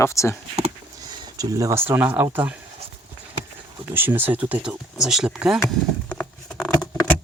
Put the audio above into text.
Kierowcy, czyli lewa strona auta. Podnosimy sobie tutaj tą zaślepkę.